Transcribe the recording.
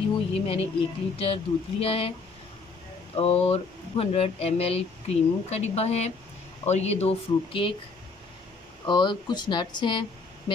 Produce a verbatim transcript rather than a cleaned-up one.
हूँ। ये मैंने एक लीटर दूध लिया है और hundred M L cream का डिब्बा है और ये दो फ्रूट केक और कुछ नट्स हैं।